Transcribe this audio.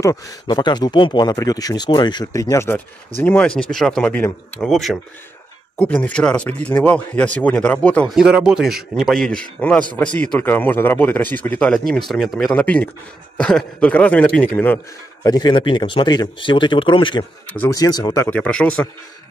Но пока жду помпу, она придет еще не скоро, еще 3 дня ждать. Занимаюсь не спеша автомобилем. В общем, купленный вчера распределительный вал я сегодня доработал. Не доработаешь, не поедешь. У нас в России только можно доработать российскую деталь одним инструментом, это напильник. Только разными напильниками, но один хрен напильником. Смотрите, все вот эти вот кромочки, заусенцы, вот так вот я прошелся.